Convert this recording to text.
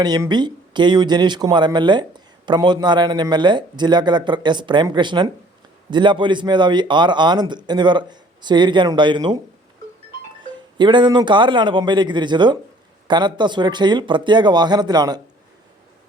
MP, KU Jenish Kumar MLA, Pramod Narayanan MLA, ജില്ലാ collector S Premkrishnan, ജില്ലാ police മേധാവി R Anand എന്നിവർ സ്വീകരിക്കാനുണ്ടായിരുന്നു. ഇവിടെ നിന്നും കാറിലാണ് പമ്പയിലേക്ക് തിരിച്ചത്. കനത്ത സുരക്ഷയിൽ പ്രത്യേക വാഹനത്തിലാണ്.